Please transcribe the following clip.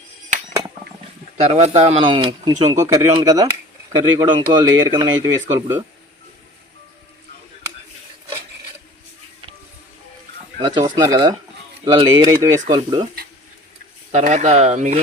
తర్వాత మనం కొంచెం ఇంకో కర్రీ ఉంది కదా, కర్రీ కూడా ఇంకో లేయర్ కింద అయితే వేసుకోవాలి. ఇప్పుడు అలా చూస్తున్నారు కదా, ఇలా లేయర్ అయితే వేసుకోవాలి. ఇప్పుడు తర్వాత మిగిలిన.